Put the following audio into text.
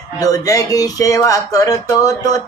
जो जगी सेवा करतो तो.